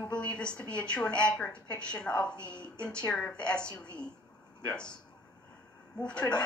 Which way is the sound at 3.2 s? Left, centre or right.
Centre.